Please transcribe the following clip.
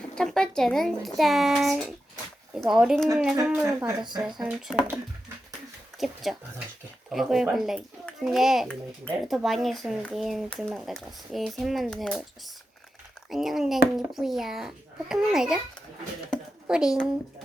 첫 번째는 짜잔! 이거 어린이날 선물로 받았어요, 삼촌. 귀엽죠? 받아줄게. 더 갖고 올 거야? 얼굴 블랙. 근데 더 많이 했었는데 얘는 둘만 가져왔어. 얘 셋만 세워줬어. 안녕, 난 이브야. 포켓몬 알죠? 뿌링.